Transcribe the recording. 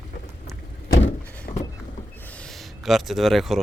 Карти дверей хороші.